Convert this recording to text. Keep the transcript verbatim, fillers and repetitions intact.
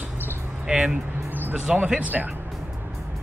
And this is on the fence now.